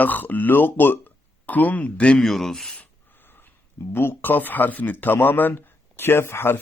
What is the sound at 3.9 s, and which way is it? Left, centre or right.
Speech, left.